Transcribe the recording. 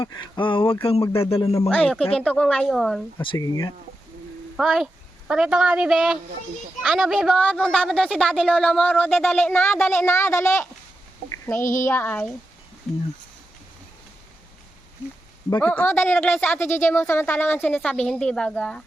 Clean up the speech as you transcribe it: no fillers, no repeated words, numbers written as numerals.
Ah, huwag kang magdadala ng mga itak. Ay, kikinto ko ngayon. Ah, sige nga. Hoy, parito nga, bibe. Ano, bibo? Punta mo doon si Daddy Lolo mo. Rode, dali na, dali na, dali. Nahihiya ay. Bakit? Oo, dali naglay sa Ate JJ mo samantalang ang sinasabi, hindi baga.